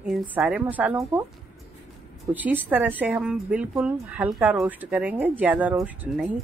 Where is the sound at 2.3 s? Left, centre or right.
Centre.